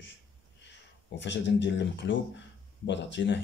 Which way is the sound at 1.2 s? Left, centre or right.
Left.